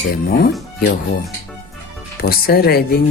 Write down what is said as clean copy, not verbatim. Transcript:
Його посередині.